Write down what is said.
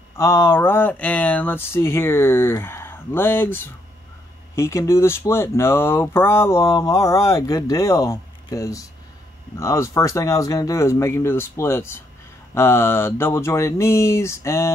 All right, and let's see here. Legs, he can do the split, no problem. All right, good deal. Because that was the first thing I was going to do is make him do the splits. Double jointed knees, and